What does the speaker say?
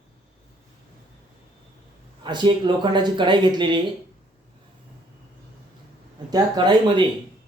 अशी एक लोखंडाची कढाई घेतलेली आहे. त्या कढाईमध्ये.